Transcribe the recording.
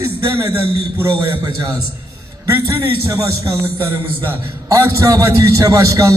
Demeden bir prova yapacağız. Bütün ilçe başkanlıklarımızda, Akçaabat İlçe Başkanlığı.